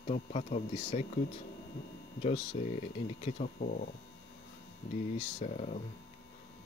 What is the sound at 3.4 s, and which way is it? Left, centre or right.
Speech, left.